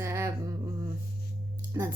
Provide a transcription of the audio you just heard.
Над